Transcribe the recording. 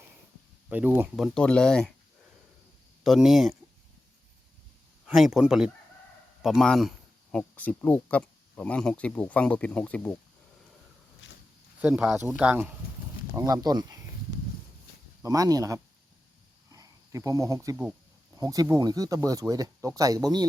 ไปดูบนต้นเลย ต้นนี้ ให้ผลผลิต ประมาณ60ลูกครับ ประมาณ60ลูก ฟังบ่ผิด60ลูก เส้นผ่าศูนย์กลาง ของลำต้น ประมาณนี้แหละครับ ที่ผมบอก60ลูก60ลูกนี่คือตะเบอร์สวยเด้ตกใส่บ่มี